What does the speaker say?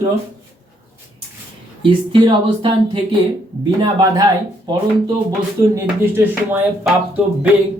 স্থির অবস্থান থেকে বিনা বাধায় পড়ন্ত বস্তুর নির্দিষ্ট সময়ে প্রাপ্ত বেগ।